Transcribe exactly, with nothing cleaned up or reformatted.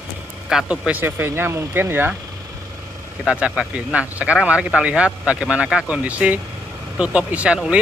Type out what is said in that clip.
Katup P C V-nya mungkin ya. Kita cek lagi. Nah, sekarang mari kita lihat bagaimanakah kondisi tutup isian oli.